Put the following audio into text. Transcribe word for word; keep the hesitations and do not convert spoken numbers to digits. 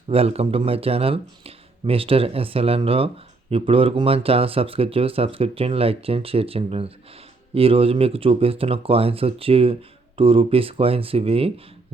Welcome to my channel Mister S L N Rao. ఇప్పటి వరకు మన ఛానల్ subscribe చేసి సబ్స్క్రైబ్ చేయండి, లైక్ చేయండి, షేర్ చేయండి ఫ్రెండ్స్. ఈరోజు మీకు చూపిస్తున్న కాయిన్స్ వచ్చి two rupees coins ఇవి.